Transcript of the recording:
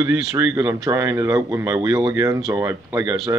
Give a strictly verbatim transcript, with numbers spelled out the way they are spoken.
These three because I'm trying it out with my wheel again. So I, like I said,